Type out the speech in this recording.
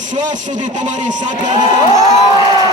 શ્વાસ સુધી તમારી સાથે.